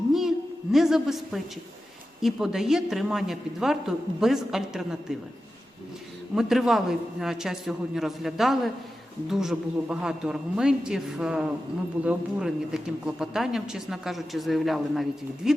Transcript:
Ні, не забезпечить. І подає тримання під вартою без альтернативи. Ми тривалий час сьогодні розглядали, дуже було багато аргументів. Ми були обурені таким клопотанням, чесно кажучи, заявляли навіть відвід.